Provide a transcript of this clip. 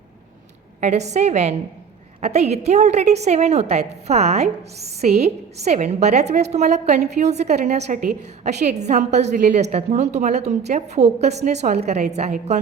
Add 7. आता इथे already सेवन होत आहेत. 5, 6, 7. बऱ्याच वेळेस तुम्हाला कन्फ्यूज करण्यासाठी अशी एक्झाम्पल्स दिलेली असतात, म्हणून तुम्हाला तुमच्या फोकसने सॉल्व करायचं आहे.